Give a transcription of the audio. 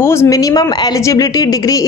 Whose minimum eligibility degree